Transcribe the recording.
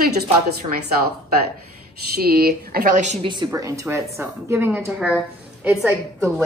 I just bought this for myself, but I felt like she'd be super into it, so I'm giving it to her. It's like